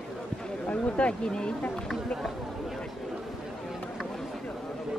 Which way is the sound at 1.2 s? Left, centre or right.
Left.